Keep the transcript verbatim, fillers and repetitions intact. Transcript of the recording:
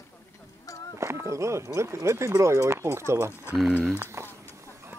Kad gledaš, lepi, lepi broj ovih punktova. Mm.